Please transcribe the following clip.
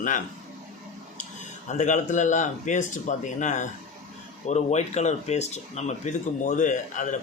அந்த காலத்துலலாம் பேஸ்ட்டு பார்த்திங்கன்னா ஒரு white colour paste நம்ம பிதுக்கும் போது அதில்.